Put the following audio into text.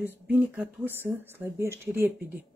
Bine ca tu să slăbești repede.